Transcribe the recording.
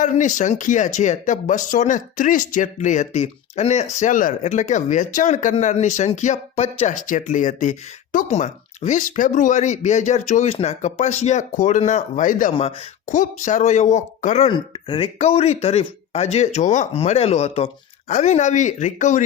ની સંખ્યા છે તે 230 જેટલી હતી અને સેલર એટલે કે વેચાણ કરનારની સંખ્યા 50 જેટલી હતી. ટૂંકમાં 20 ફેબ્રુઆરી 2024ના કપાસિયા ખોળના વાયદામાં ખૂબ સારો એવો કરંટ રિકવરી તરફ આજે જોવા મળેલો હતો. આવીને આવી રિકવરી.